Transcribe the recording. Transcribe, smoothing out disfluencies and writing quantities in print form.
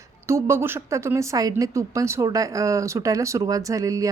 तूप बघू शकता तुम्ही, साईडने तूप पण सुटायला सुरुवात झालेली.